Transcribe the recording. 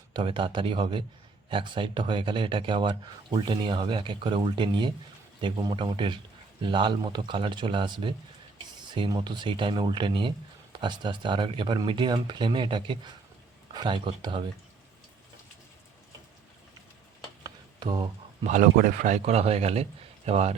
তবে তাড়াতাড়ি হবে। এক সাইডটা হয়ে গেলে এটাকে আবার উল্টে নেওয়া হবে। এক এক করে উল্টে নিয়ে দেখবো মোটামুটি লাল মতো কালার চলে আসবে, সেই মতো সেই টাইমে উল্টে নিয়ে আস্তে আস্তে আর এবার মিডিয়াম ফ্লেমে এটাকে ফ্রাই করতে হবে। তো ভালো করে ফ্রাই করা হয়ে গেলে এবার।